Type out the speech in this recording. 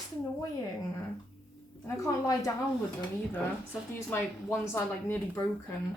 It's annoying. And I can't lie down with them either, so I have to use my ones that are like nearly broken.